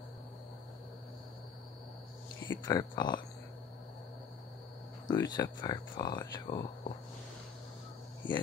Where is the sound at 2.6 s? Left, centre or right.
Centre.